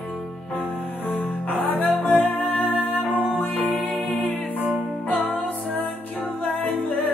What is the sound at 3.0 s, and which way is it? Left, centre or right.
Music, right.